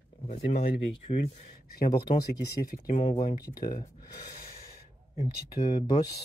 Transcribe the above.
On va démarrer le véhicule. Ce qui est important, c'est qu'ici, effectivement, on voit une petite bosse.